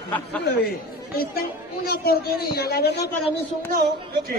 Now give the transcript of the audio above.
¿Cómo la ve? Está una porquería, la verdad para mí es un no.